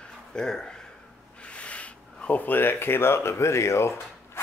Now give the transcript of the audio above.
There. Hopefully that came out in the video.